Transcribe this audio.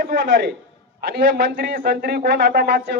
होणार आहे. आणि हे मंत्री संत्री कोण आता मागच्या.